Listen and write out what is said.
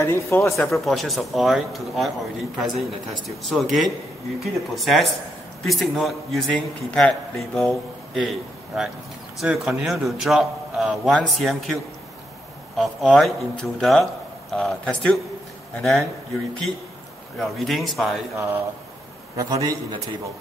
Adding 4 separate portions of oil to the oil already present in the test tube. So again, you repeat the process. Please take note using pipette label A, right? So you continue to drop 1 cm cube of oil into the test tube, and then you repeat your readings by recording in the table.